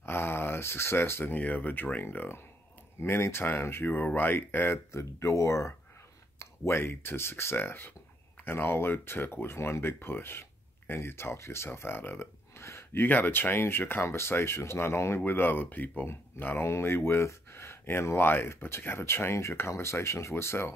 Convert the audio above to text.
success than you ever dreamed of. Many times you were right at the doorway to success, and all it took was one big push, and you talked yourself out of it. You got to change your conversations, not only with other people, not only with in life, but you got to change your conversations with self.